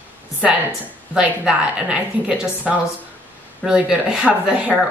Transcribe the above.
scent like that, and I think it just smells really good. I have the hair